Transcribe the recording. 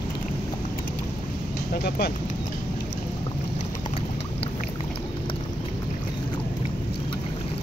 Tangkapan.